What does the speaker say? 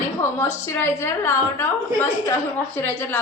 आणि हो, मॉइश्चरायझर लावणं मस्त. मॉइश्चरायझर.